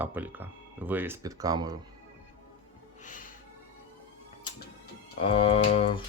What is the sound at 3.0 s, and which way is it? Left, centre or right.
Music, left.